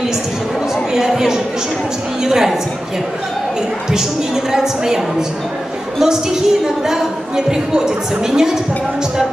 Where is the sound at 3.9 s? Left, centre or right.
Centre.